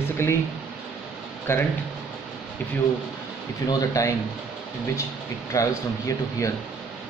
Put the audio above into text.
Basically, current, if you know the time in which it travels from here to here.